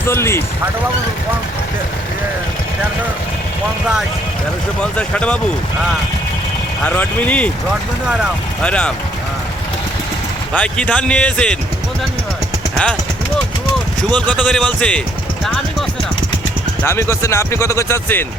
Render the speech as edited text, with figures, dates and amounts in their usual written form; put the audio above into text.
40। খাটোবাবু 1350। 1350 খাটোবাবু। হ্যাঁ। আর রডমিনি? রডমিনি আরাম। আরাম। ভাই কি ধান নিয়ে এসেছেন? হ্যাঁ, সুবল কত করে বলছে? দামি করছেন। আপনি কত করে চাচ্ছেন?